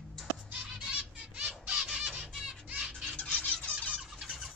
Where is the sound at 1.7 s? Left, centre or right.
Centre.